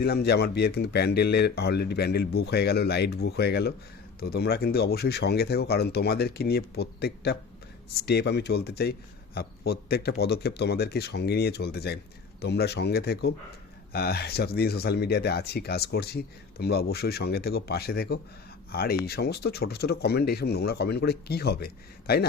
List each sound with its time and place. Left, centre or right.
0.0 s speech: left